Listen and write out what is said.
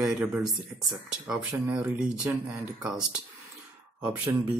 Variables except option A, religion and caste, option B,